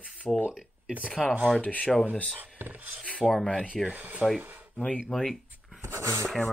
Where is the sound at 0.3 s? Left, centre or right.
Left.